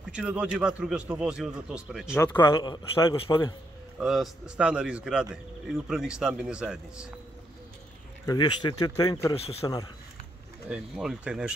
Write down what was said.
Će da dođe vatrogasno vozilo da to spreči? Zlatko, a šta je gospodin? Stanar iz zgrade i upravnik stambene zajednice. Jel vi štitite interese stanara? Ej, molim te nešto.